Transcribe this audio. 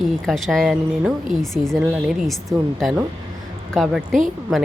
ఈ కషాయాన్ని నేను ఈ సీజన్లో అనేది ఇస్తూ ఉంటాను. కాబట్టి.